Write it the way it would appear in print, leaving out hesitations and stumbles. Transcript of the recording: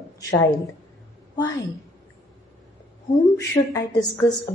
Child. Why? Whom should I discuss